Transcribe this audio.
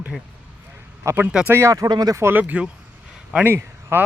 आहे. आपण त्याचाही या आठवड्यामध्ये फॉलोअप घेऊ आणि हा.